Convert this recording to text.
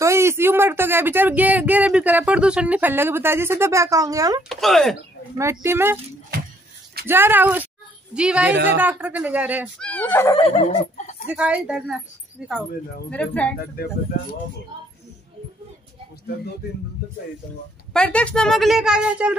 तो इसी उम्र तो गया बेचारे गेरे भी करे, प्रदूषण नहीं फैलेगा। बता जी सीधा बैक आऊंगे हम मिट्टी में जा रहा हूँ जी भाई से डॉक्टर के ले जा रहे हैं। दिखाई इधर ना दिखाओ मेरे फ्रेंड। प्रत्यक्ष नमक लेकर आया चल।